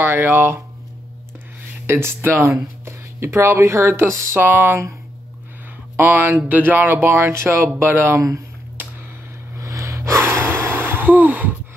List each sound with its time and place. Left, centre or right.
0.0 s speech: right
1.9 s speech: right
5.9 s speech: right
9.6 s gasp: right